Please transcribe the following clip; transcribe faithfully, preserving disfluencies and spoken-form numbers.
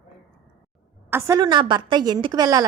అసలు నా భర్త ఎందుకు వెళ్ళాలి?